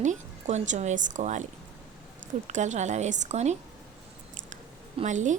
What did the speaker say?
కొంచెం వేసుకోవాలి. Food colour అలా వేసుకొని మళ్ళీ.